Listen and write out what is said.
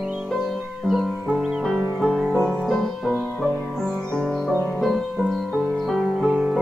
(no speech)